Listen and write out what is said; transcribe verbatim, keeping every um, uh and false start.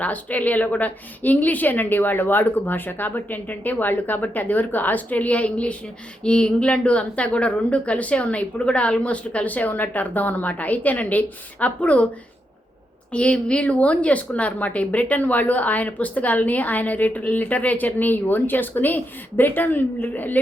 ఆస్ట్రేలియాలో కూడా ఇంగ్లీషేనండి వాళ్ళ వాడుక భాష. కాబట్టి ఏంటంటే వాళ్ళు కాబట్టి అది వరకు ఆస్ట్రేలియా ఇంగ్లీష్, ఈ ఇంగ్లాండు అంతా కూడా రెండు కలిసే ఉన్నాయి. ఇప్పుడు కూడా ఆల్మోస్ట్ కలిసే ఉన్నట్టు అర్థం అనమాట. అయితేనండి అప్పుడు ఈ వీళ్ళు ఓన్ చేసుకున్నారన్నమాట. ఈ బ్రిటన్ వాళ్ళు ఆయన పుస్తకాలని, ఆయన లిటరేచర్ని ఓన్ చేసుకుని బ్రిటన్.